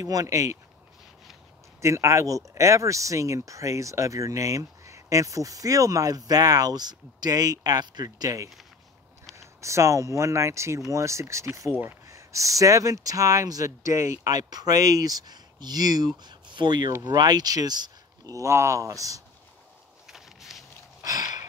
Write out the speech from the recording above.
1:8. Then I will ever sing in praise of your name and fulfill my vows day after day. Psalm 119, 164. 7 times a day I praise you for your righteous laws.